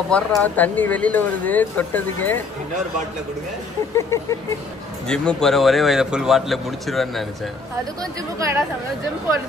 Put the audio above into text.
போடுறா, தண்ணி வெளியில வருது தொட்டதுக்கு. இன்னொரு பாட்டில கொடுங்க. ஜிம்மு போற ஒரே வயத ஃபுல் வாட்டில முடிச்சிருவேன்னு நினைச்சேன். அதுக்கும் ஜிம்முக்கும் என்ன சம்மந்தம்? ஜிம் போறது.